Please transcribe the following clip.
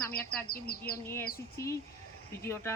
আমি একটা আজকে ভিডিও নিয়ে এসেছি। ভিডিওটা